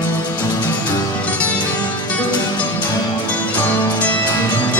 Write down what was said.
(no speech)